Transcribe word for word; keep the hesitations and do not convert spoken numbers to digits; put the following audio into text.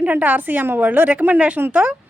ఏంటంటే ఆర్సీఎం వాళ్ళు రికమెండేషన్తో.